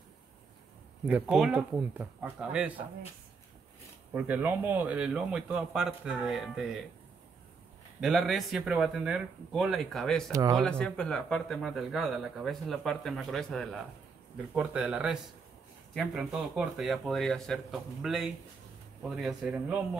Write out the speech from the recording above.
De cola punta a punta. A cabeza. Porque el lomo y toda parte de la res siempre va a tener cola y cabeza. Cola siempre es la parte más delgada, la cabeza es la parte más gruesa del corte de la res. Siempre en todo corte, ya podría ser top blade, podría ser en lomo.